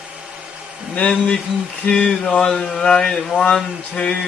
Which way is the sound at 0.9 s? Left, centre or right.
Left.